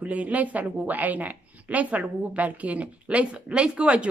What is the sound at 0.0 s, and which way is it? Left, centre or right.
A woman's voice, right.